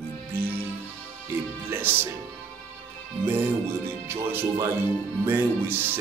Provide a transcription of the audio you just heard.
Will be a blessing. Men will rejoice over you. Men will.